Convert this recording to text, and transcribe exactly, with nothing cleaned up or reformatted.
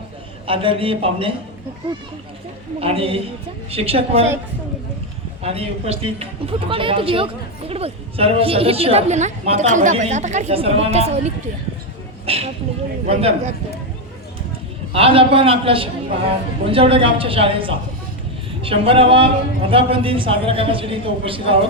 आदरणीय पाहुणे आणि शिक्षक वर्ग आणि उपस्थित आमच्या गावचे सर्व सदस्य, माता भगिनी या सर्वांना वंदन. आज आपण आपल्या श- गुंजवडे गावच्या शाळेचा शंभरावा वर्धापन दिन साजरा करण्यासाठी इथं उपस्थित आहोत.